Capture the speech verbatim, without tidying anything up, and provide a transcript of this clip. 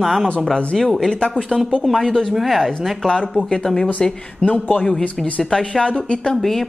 Na Amazon Brasil, ele tá custando um pouco mais de dois mil reais, né? Claro, porque também você não corre o risco de ser taxado e também é